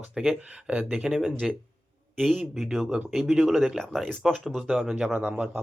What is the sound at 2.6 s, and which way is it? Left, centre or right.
Speech, centre.